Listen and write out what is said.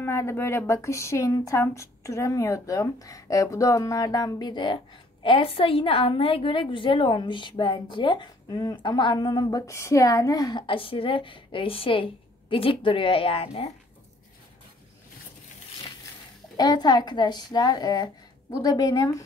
Böyle bakış şeyini tam tutturamıyordum. Bu da onlardan biri. Elsa yine Anna'ya göre güzel olmuş bence. Ama Anna'nın bakışı yani aşırı gıcık duruyor yani. Evet arkadaşlar, bu da benim.